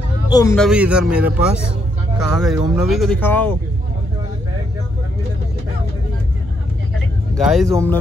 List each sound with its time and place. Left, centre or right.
0.3 s a man's voice: centre
0.7 s speech: centre
7.3 s speech: centre